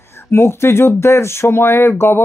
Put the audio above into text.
মুক্তিযুদ্ধের সময়ের।